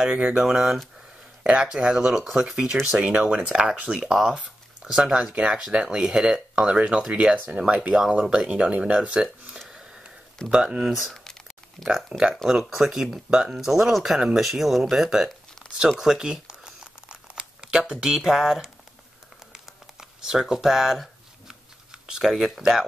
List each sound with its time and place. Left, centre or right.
0.0 s speech: centre
1.4 s speech: right
8.5 s speech: right
9.7 s wheeze: centre
10.5 s speech: centre
12.1 s speech: centre
12.4 s speech: centre
15.6 s crumpling: centre
19.5 s a sound: centre
22.6 s speech: centre